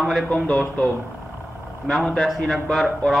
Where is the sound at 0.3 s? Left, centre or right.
Centre.